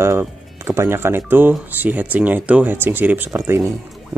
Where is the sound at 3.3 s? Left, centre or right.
Right.